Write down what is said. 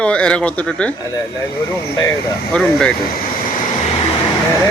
ഇര കൊളുത്തിട്ടിട്ട് അല്ല, ഒരു ഉണ്ടയിടുക. ഒരു ഉണ്ടായിട്ട്.